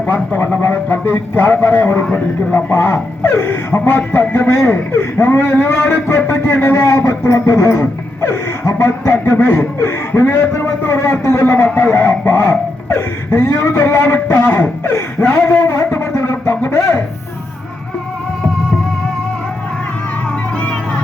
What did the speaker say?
பார்த்த வண்ணமாக கண்ணீர் காலத்தாரே ஓடிக்கொண்டிருக்கிறது. அம்மா, அம்மா தங்கமே, நம்மளுடைய நிவாரண கோட்டைக்கு என்னதான் ஆபத்து வந்தது? அம்மா தங்கமே, என்னிடத்தில் வந்து ஒரு வார்த்தை சொல்ல மாட்டாயா அம்மா? நீயும் சொல்லாவிட்டால் யாரோ மாட்டு தங்கமே.